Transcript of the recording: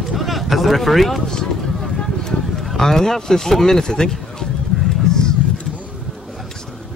As the referee. I'll have 7 minutes, I think.